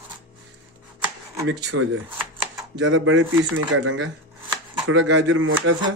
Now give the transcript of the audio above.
Mix हो जाए। ज़्यादा बड़े पीस नहीं काटूंगा, थोड़ा गाजर मोटा था।